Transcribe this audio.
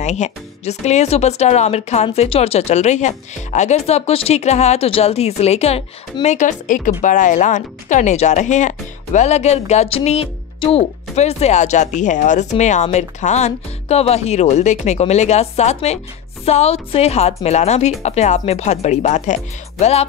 आई है, जिसके लिए सुपरस्टार आमिर खान से चर्चा चल रही है। अगर सब कुछ ठीक रहा तो जल्द ही इसे लेकर मेकर्स एक बड़ा ऐलान करने जा रहे हैं। वेल, अगर गजनी 2 फिर से आ जाती है और इसमें आमिर खान का वही रोल देखने को मिलेगा, साथ में साउथ से हाथ मिलाना भी अपने आप में बहुत बड़ी बात है। वेल, आप।